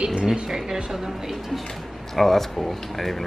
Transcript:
T-shirt. You gotta show them the t-shirt. Oh, that's cool. I didn't even